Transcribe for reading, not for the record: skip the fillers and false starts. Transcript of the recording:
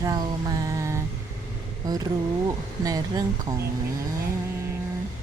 เรามา รู้ในเรื่องของ